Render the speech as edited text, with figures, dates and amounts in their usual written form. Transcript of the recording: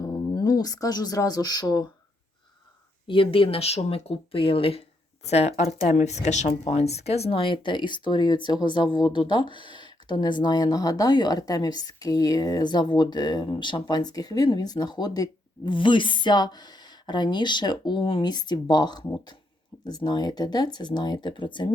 Ну, скажу зразу, що єдине, що ми купили, це Артемівське шампанське. Знаєте історію цього заводу, да? Хто не знає, нагадаю, Артемівський завод шампанських вин, він знаходився раніше у місті Бахмут. Знаєте, де це? Знаєте про це.